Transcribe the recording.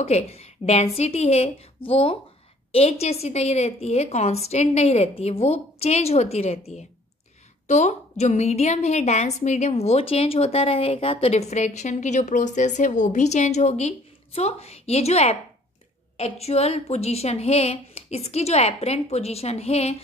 Okay, density है वो एक जैसी नहीं रहती है, कांस्टेंट नहीं रहती है, वो चेंज होती रहती है। तो जो मीडियम है, डेंस मीडियम, वो चेंज होता रहेगा, तो रिफ्रैक्शन की जो प्रोसेस है वो भी चेंज होगी। सो ये जो एक्चुअल पोजीशन है, इसकी जो एपरेंट पोजीशन है।